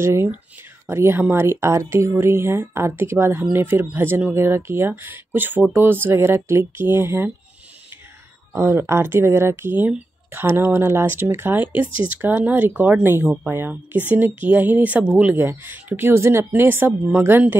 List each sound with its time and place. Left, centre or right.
0.0 s speech: right
8.5 s speech: right